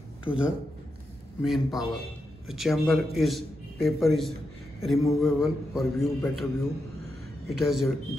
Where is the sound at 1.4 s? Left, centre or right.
Centre.